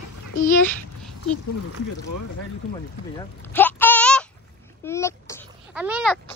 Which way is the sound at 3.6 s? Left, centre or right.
Centre.